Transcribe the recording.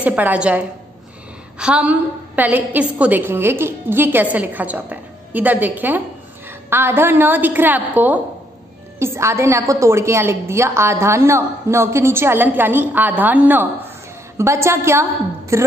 पढ़ा जाए। हम पहले इसको देखेंगे कि ये कैसे लिखा जाता है। इधर देखें, आधा न दिख रहा है आपको, इस आधे न को तोड़ के यहां लिख दिया आधा न, न के नीचे हलंत यानी आधा न। बचा क्या? द्र।